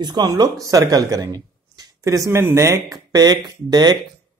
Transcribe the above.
इसको हम लोग सर्कल करेंगे। फिर इसमें नेक, पेक, डेक,